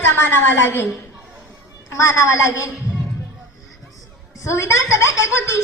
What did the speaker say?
मानावा लागेल. संविधान सभेत एकूण.